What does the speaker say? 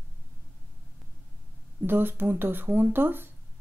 Dos puntos juntos.